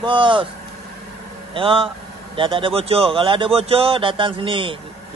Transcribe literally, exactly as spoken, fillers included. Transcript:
Bos. Tengok, dah tak ada bocor. Kalau ada bocor, datang sini.